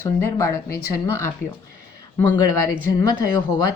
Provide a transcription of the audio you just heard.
સુંદર બાળકને જન્મ આપ્યો. મંગળવારે જન્મ થયો હોવાથી.